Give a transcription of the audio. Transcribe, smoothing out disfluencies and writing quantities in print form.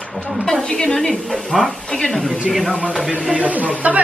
Chicken हो नि? हँ? चिकन हो। चिकन हो, मैले त बेली यो।